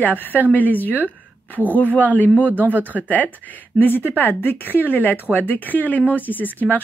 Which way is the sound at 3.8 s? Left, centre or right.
Left.